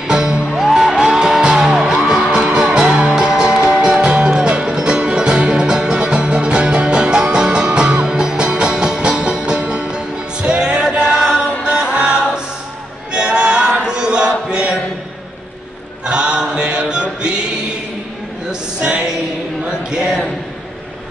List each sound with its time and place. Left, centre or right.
0.1 s music: centre
4.0 s music: right
11.1 s music: centre
13.1 s choir: centre
16.1 s choir: centre
18.5 s music: centre
20.0 s a sound: centre